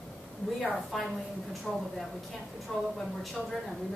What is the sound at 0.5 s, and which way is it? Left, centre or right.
A woman's voice, centre.